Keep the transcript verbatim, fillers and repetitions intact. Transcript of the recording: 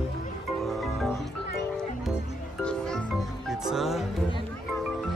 Uh, pizza.